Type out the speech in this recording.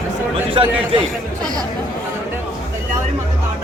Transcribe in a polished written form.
മഞ്ജുഷ കി ജയ്. അതുകൊണ്ട് എല്ലാവരും വന്ന് കാണണം.